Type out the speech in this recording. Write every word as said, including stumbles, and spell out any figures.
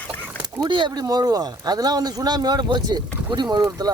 குடி எப்படி மொழுவோம்? அதெல்லாம் வந்து சுனாமியோட போச்சு குடி மொழுவுறதுலாம்.